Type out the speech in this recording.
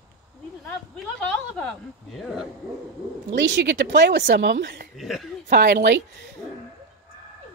We love all of them. Yeah. At least you get to play with some of them. Yeah. Finally.